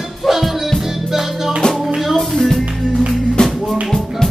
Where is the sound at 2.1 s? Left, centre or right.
Centre.